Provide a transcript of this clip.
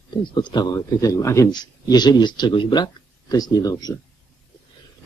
To jest podstawowe kryterium. A więc, jeżeli jest czegoś brak, to jest niedobrze.